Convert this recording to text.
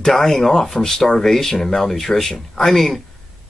Dying off from starvation and malnutrition. I mean,